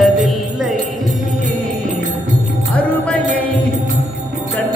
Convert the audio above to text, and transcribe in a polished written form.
அருமையை.